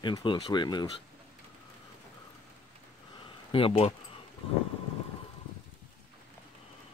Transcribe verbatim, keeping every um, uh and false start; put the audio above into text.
Influence the way it moves. I'm gonna blow.